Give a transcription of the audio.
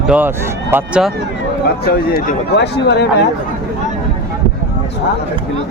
10। বাচ্চা? বাচ্চা ওই যে এটা।